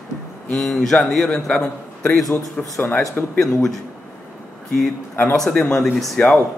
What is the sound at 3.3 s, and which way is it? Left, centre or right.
Speech, centre.